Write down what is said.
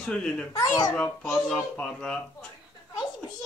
Söyleyelim. Para para para. Hiçbir şey.